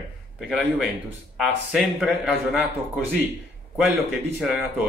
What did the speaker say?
Perché la Juventus ha sempre ragionato così. Quello che dice l'allenatore.